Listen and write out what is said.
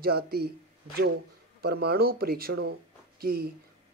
जाती जो परमाणु परीक्षणों की।